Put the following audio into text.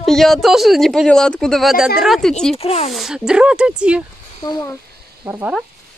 Я тоже не поняла, откуда вода. Дратути. Дратути. Мама. Варвара?